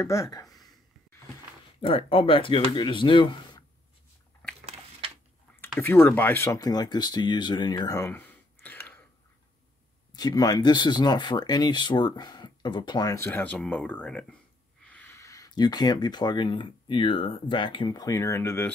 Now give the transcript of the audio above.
Right back. All right, all back together, good as new. If you were to buy something like this to use it in your home, keep in mind, this is not for any sort of appliance that has a motor in it. You can't be plugging your vacuum cleaner into this.